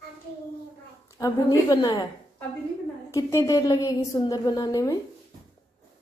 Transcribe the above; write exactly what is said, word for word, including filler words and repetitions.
अभी नहीं बनाया। अभी नहीं बनाया। कितनी देर लगेगी सुंदर बनाने में?